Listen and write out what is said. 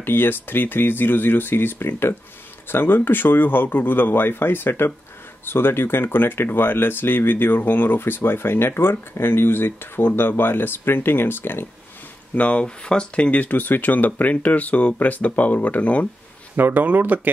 TS3300 series printer. So I'm going to show you how to do the Wi-Fi setup so that you can connect it wirelessly with your home or office Wi-Fi network and use it for the wireless printing and scanning. Now first thing is to switch on the printer, so press the power button on. Now download the